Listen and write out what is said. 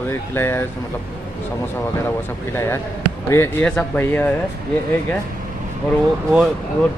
खिलाया है, मतलब समोसा वगैरह वो सब खिलाया है। ये सब भैया है, ये एक है और वो।